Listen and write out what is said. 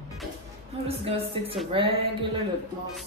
I'm just gonna stick to regular lip gloss.